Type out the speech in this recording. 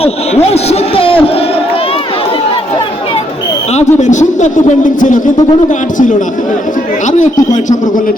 ও সুন্দর, আজিমের সুন্দর ডিফেন্ডিং ছিল, কিন্তু কোনো গার্ড ছিল না। আরো একটি পয়েন্ট সংগ্রহ করলেন।